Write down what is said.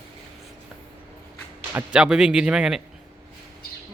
อาจจะเอาไปวิ่งดินใช่ไหมคันนี้?